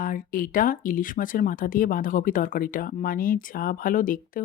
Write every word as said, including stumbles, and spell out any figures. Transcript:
আর এইটা ইলিশ মাছের মাথা দিয়ে বাঁধাকপি তরকারিটা, মানে যা ভালো দেখতে।